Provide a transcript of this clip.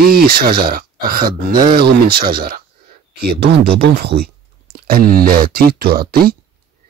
شجرة، أخذناه من شجرة، qui donne de bons fruits، التي تعطي.